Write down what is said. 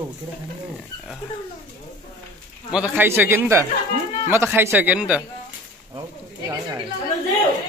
म त खाइसकेँ नि त, म त खाइसकेँ नि त।